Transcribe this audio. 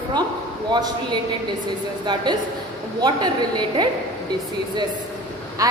From wash related diseases, that is water related diseases.